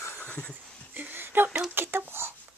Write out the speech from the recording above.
No, don't get the wall.